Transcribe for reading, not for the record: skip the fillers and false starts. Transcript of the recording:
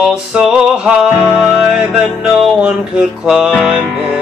So high that no one could climb it.